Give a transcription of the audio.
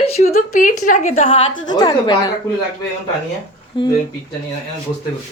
শুধু পিঠ রাখে তো, হাত তো থাকবে না। পাটা খুলে রাখবে এখন টানিয়ে, পিঠটা নিয়ে এরকম ঘষতে ঘষতে।